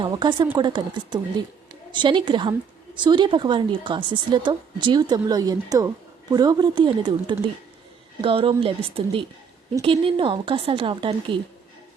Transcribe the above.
అవకాశం కూడా కనిపిస్తుంది. శనిగ్రహం సూర్యభగవానుడి యొక్క ఆశీస్సులతో జీవితంలో ఎంతో పురోభివృద్ధి అనేది ఉంటుంది. గౌరవం లభిస్తుంది. ఇంకెన్నెన్నో అవకాశాలు రావడానికి.